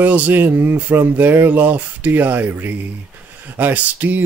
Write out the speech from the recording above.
In from their lofty eyrie, I steal.